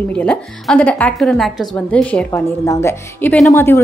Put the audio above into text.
மீடியாவில் அந்த actor and actress வந்து ஷேர் பண்ணியிருந்தாங்க. இப்போ என்ன மாதிரி ஒரு